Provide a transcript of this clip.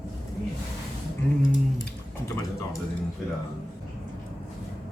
진짜 맛있다. Vous avez montré la.